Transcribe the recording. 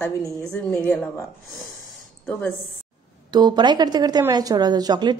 भी नहीं है सिर्फ मेरे अलावा। तो बस, तो पढ़ाई करते करते मैं थोड़ा सा चॉकलेट।